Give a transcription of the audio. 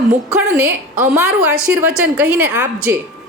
મુખણને અમારું આશીર્વચન કહીને આપજે.